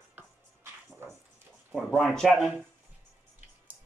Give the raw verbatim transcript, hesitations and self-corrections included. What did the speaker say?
Going to Brian Chapman.